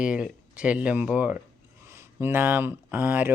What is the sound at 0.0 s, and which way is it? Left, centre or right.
Speech, centre.